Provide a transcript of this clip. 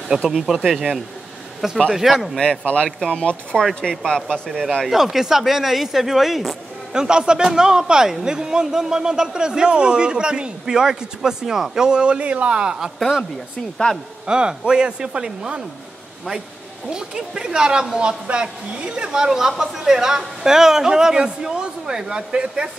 Eu tô me protegendo. Tá se protegendo? É, falaram que tem uma moto forte aí pra acelerar aí. Não, fiquei sabendo aí, você viu aí? Eu não tava sabendo não, rapaz. O nego mandando, mas mandaram 300 mil vídeos pra mim. Pior que, tipo assim, ó, eu olhei lá a thumb, assim, sabe? Ah. Olhei assim, eu falei, mano, mas como que pegaram a moto daqui e levaram lá pra acelerar? É, eu achei, eu fiquei ansioso, velho. Até.